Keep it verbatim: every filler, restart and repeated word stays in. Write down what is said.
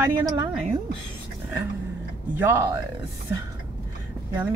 In the line. Ooh. Yes. Yeah, let me.